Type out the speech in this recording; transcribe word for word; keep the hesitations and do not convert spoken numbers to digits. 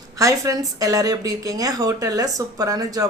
Hi friends, எல்லாரும் எப்படி இருக்கீங்க? ஹோட்டலில் சூப்பரான ஜாப்.